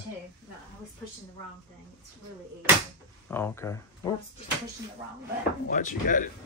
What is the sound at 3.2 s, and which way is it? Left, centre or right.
Speech, centre.